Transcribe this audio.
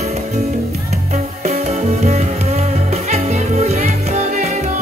Estoy muriendo de